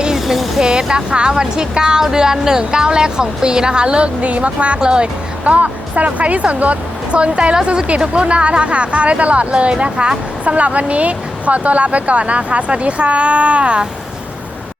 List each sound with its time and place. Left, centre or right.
0.3 s vehicle: centre
0.6 s speech: centre
5.5 s a woman's voice: right